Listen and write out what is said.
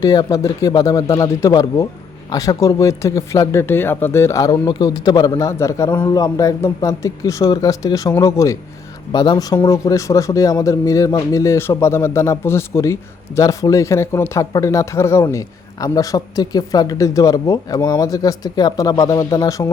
আপনাদেরকে বাদামের দানা দিতে পারবো। আশা করব এর থেকে ফ্ল্যাট রেটে আপনাদের আর অন্য কেউ দিতে পারবে না, যার কারণ হলো আমরা একদম প্রান্তিক কৃষকের কাছ থেকে সংগ্রহ করে বাদাম সংগ্রহ করে সরাসরি আমাদের মিলে এসব বাদামের দানা প্রসেস করি, যার ফলে এখানে কোনো থার্ড পার্টি না থাকার কারণে আমরা সব থেকে ফ্ল্যাট রেটে দিতে পারবো। এবং আমাদের কাছ থেকে আপনারা বাদামের দানা সংগ্রহ।